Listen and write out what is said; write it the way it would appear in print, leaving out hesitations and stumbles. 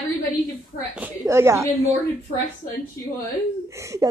Everybody depressed, even more depressed than she was. Yeah.